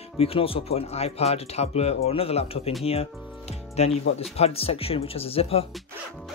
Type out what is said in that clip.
We can also put an iPad, a tablet or another laptop in here. Then you've got this padded section which has a zipper.